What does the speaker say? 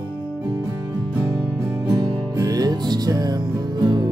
It's 10 below.